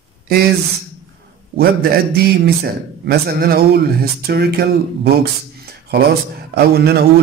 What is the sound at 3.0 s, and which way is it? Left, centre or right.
Speech, right.